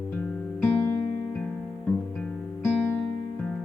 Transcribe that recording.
(no speech)